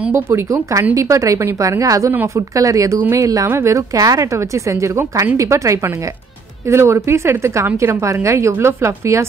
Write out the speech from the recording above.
ரொம்ப பிடிக்கும். கண்டிப்பாக ட்ரை பண்ணி பாருங்கள். அதுவும் நம்ம ஃபுட் கலர் எதுவுமே இல்லாமல் வெறும் கேரட்டை வச்சு செஞ்சுருக்கோம். கண்டிப்பாக ட்ரை பண்ணுங்கள். இதில் ஒரு பீஸ் எடுத்து காமிக்கிறேன் பாருங்கள், எவ்வளோ ஃப்ளஃபியாக.